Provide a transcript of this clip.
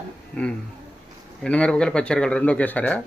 ఎండుమిరపకాయలు పచ్చిమిరపకాయలు రెండు ఒకేసారి?